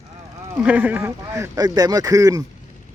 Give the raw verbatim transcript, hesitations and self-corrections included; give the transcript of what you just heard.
ตั้งแต่เมื่อคืน